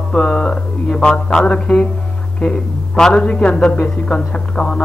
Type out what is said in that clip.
ये बात याद रखें कि बायोलॉजी के अंदर बेसिक कंसेप्ट का होना।